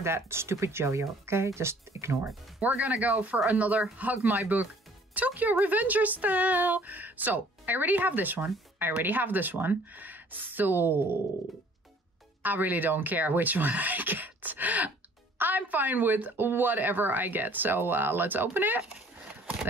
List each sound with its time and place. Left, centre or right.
0.0 s speech: right
2.6 s speech: right
12.4 s speech: right